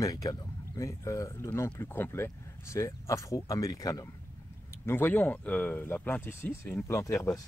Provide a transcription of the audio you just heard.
Americanum. Mais le nom plus complet, c'est Afro-Americanum. Nous voyons la plante ici, c'est une plante herbacée.